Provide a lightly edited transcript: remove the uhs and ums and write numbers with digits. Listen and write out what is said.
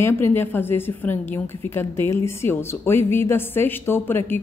Vem aprender a fazer esse franguinho que fica delicioso. Oi vida, sextou por aqui.